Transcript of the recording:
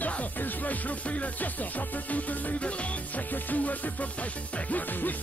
Inspirational feeling, something you believe in. Take it to a different place. Make a new.